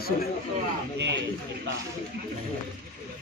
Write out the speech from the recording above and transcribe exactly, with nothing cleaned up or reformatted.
Kita.